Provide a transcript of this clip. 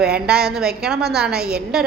വേണ്ട എന്ന് വെക്കണമെന്നാണ് എന്റെ ഒരു.